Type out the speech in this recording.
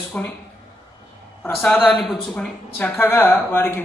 చేసుకుని ప్రసాదాన్ని పుచ్చుకుని చక్కగా వారికి.